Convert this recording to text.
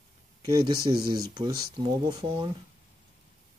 Okay, this is his Boost mobile phone.